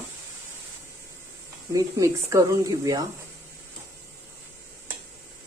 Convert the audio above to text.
मीठ मिक्स करून घेऊया.